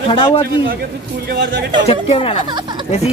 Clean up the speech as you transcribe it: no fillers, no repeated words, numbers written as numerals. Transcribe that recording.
खड़ा हुआ कि चक्के बनाना।